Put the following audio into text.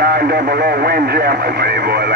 900 Windjammer.